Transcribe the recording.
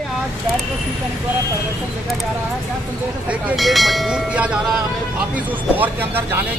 आज बैठ कर शिवसैनिक द्वारा प्रदर्शन देखा जा रहा है, क्या संदेश है? देखिए, ये मजबूर किया जा रहा है हमें वापिस उस दौर के अंदर जाने।